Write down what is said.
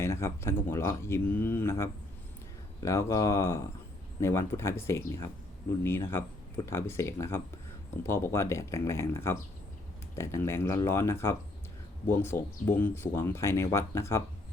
นะครับ ท่านก็หัวเราะยิ้มนะครับ แล้วก็ ในวันพุทธาภิเษกนี่ครับรุ่นนี้นะครับ พุทธาภิเษกนะครับหลวงพ่อบอกว่าแดดแรงๆนะครับ แดดแรงๆร้อนๆนะครับ บวงสรวงภายในวัดนะครับ